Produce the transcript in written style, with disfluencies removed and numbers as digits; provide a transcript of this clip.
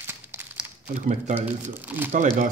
Olha como é que tá isso. Não tá legal.